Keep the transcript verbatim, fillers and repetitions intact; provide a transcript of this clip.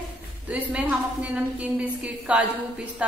तो इसमें हम अपने नमकीन बिस्किट, काजू, पिस्ता।